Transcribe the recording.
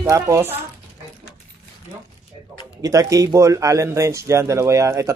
Tapos, guitar cable, Allen wrench dyan, dalawa yan. Ay,